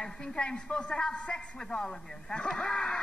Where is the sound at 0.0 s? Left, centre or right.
Centre.